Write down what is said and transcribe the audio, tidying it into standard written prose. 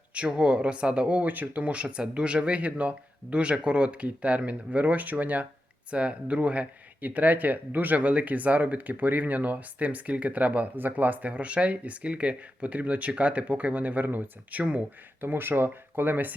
Чого розсада овочів? Тому що це дуже вигідно, дуже короткий термін вирощування, це друге. І третє, дуже великі заробітки порівняно з тим, скільки треба закласти грошей і скільки потрібно чекати, поки вони вернуться. Чому? Тому що коли ми